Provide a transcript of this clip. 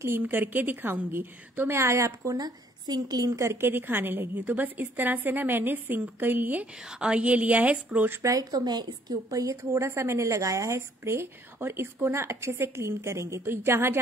Clean करके दिखाऊंगी। तो मैं आज आपको ना सिंक क्लीन करके दिखाने लगी हूँ। तो बस इस तरह से ना मैंने सिंक के लिए ये लिया है स्क्रॉच ब्राइट। तो मैं इसके ऊपर ये थोड़ा सा मैंने लगाया है स्प्रे और इसको ना अच्छे से क्लीन करेंगे। तो जहां जहां